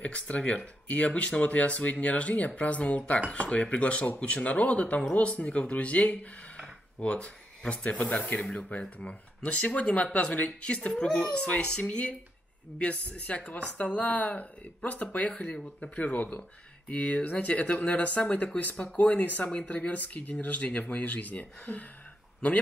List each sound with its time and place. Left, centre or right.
0.0 s speech: left
15.4 s speech: centre
15.8 s speech: left